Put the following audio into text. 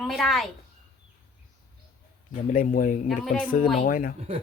ไม่ได้ ยังไม่ได้มวยมีแต่คนซื้อน้อยเนาะ